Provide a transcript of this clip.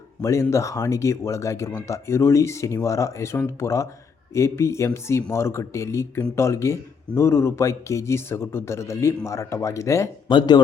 ಮಳೆಯಿಂದ ಹಾನಿಗೆ ಒಳಗಾಗಿರುವಂಥ ಈರುಳ್ಳಿ ಶನಿವಾರ ಯಶವಂತಪುರ ಎಪಿಎಂಸಿ ಮಾರುಕಟ್ಟೆಯಲ್ಲಿ ಕ್ವಿಂಟಾಲ್ಗೆ 100 ರೂಪಾಯಿ ಕೆಜಿ ಸಗಟು ದರದಲ್ಲಿ ಮಾರಾಟವಾಗಿದೆ. ಮಧ್ಯವರ್ತಿ.